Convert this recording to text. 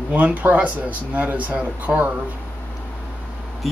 One process, and that is how to carve the